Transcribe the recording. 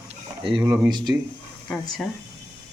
এই হলো মিষ্টি। আচ্ছা।